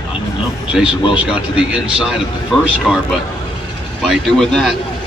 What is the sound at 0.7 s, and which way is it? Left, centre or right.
Speech, centre.